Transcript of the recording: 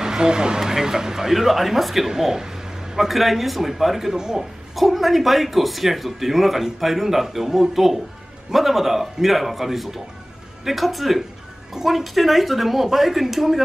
方法の変化とかいろいろありますけども、まあ、暗いニュースもいっぱいあるけども、こんなにバイクを好きな人って世の中にいっぱいいるんだって思うと、まだまだ未来は明るいぞと。でかつここに来てない人でもバイクに興味が